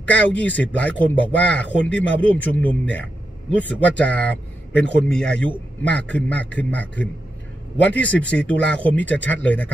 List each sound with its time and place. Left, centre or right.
0.0 s speech: centre